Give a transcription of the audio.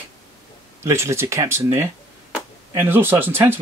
Electrolytic caps in there, and there's also some tantalum.